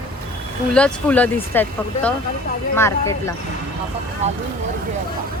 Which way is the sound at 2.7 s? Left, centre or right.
Centre.